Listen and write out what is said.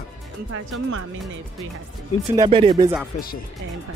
Mpakyɛ, maame na efiri ha se. Nti na ɛbɛ de ebedzi afɛhyɛ.